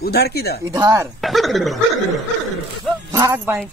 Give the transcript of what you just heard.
उधर किधर? इधर। भाग भाई।